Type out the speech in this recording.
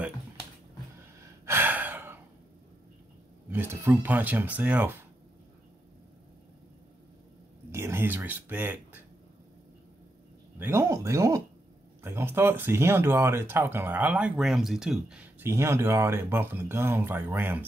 Mr. Fruit Punch himself getting his respect. They gon' start. See, he don't do all that talking. Like, I like Ramsay too. See, he don't do all that bumping the gums like Ramsay.